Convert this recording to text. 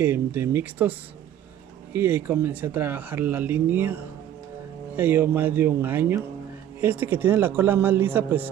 De mixtos. Y ahí comencé a trabajar la línea. Ya llevo más de un año. Este que tiene la cola más lisa, pues.